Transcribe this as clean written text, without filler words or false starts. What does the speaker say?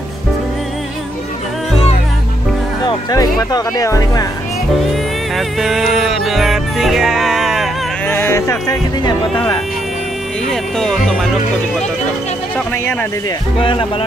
Sok, cari foto ke dia balikna. 1, 2, 3. Sok, cari gininya foto lah. Iya tuh, tuh manuk tuh dipoto tuh. Sok naik ya nanti dia. Boleh lah balon.